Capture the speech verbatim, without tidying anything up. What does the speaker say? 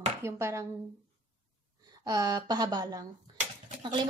Yung parang uh, pahaba lang. Nakalimutan.